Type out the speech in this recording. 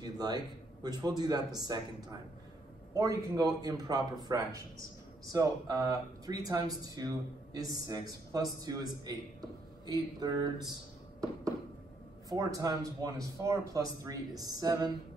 You'd like, which we'll do that the second time. Or you can go improper fractions. So 3 times 2 is 6, plus 2 is 8. 8 thirds. 4 times 1 is 4, plus 3 is 7.